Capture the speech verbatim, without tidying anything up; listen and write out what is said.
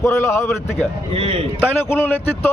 করাইলো হাওয়াবাড়ির থেকে, তাই না? কোনো নেতৃত্ব।